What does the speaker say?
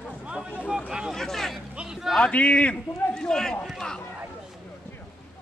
Radim!